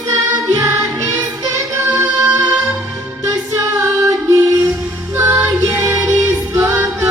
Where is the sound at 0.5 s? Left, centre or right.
Right.